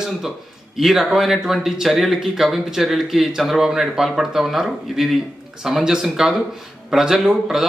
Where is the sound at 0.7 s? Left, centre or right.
Centre.